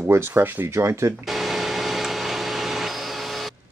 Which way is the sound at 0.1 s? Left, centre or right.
Right.